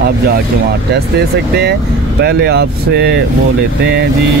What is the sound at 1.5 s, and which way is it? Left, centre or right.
Speech, right.